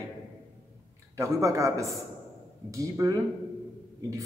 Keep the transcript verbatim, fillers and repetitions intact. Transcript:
Darüber gab es Giebel in die